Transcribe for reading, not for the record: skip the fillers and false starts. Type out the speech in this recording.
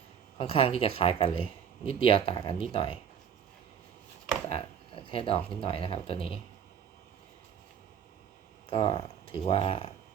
ค่อนข้างที่จะคล้ายกันเลย นิดเดียวต่างกันนิดหน่อย แค่ดอกนิดหน่อยนะครับตัวนี้ ก็ถือว่า